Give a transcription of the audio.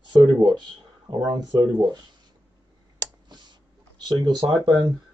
30 watts, around 30 watts. Single sideband.